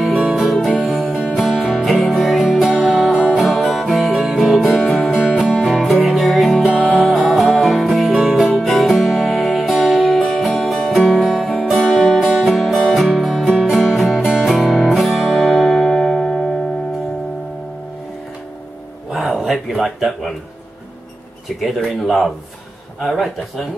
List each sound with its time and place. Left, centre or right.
0.1 s music: centre
0.7 s music: centre
5.2 s music: centre
6.6 s music: centre
7.2 s music: centre
19.1 s a sound: centre
22.0 s speech: centre